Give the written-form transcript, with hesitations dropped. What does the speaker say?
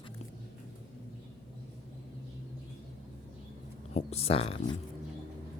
63